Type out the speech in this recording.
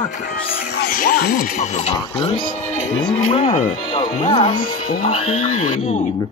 Markers. One of the markers is red. The rest are green.